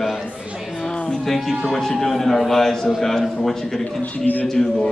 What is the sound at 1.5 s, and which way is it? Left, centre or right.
A man's voice, centre.